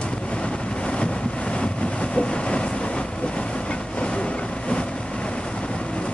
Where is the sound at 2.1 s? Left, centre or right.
Left.